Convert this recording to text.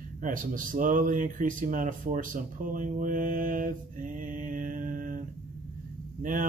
All right, so I'm gonna slowly increase the amount of force I'm pulling with, and now